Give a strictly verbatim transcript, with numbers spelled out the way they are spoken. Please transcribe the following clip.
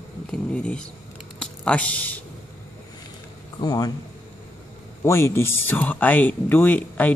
We can do this. Ash. Come on. Why is this so? I do it. I.